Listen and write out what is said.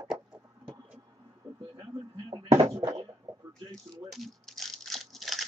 But they haven't had an answer yet for Jason Witten.